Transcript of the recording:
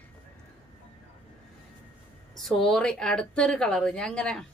Sorry, അടുത്തൊരു colour ഞാൻ ഇങ്ങനെ.